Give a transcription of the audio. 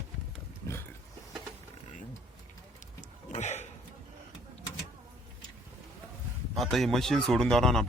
आता हे मशीन सोडून द्यावं ना.